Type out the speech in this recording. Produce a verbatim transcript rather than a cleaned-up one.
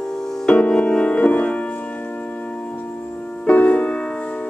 (no speech)